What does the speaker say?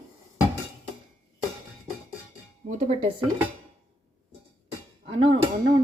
మూత పెట్టేసి అన్నం.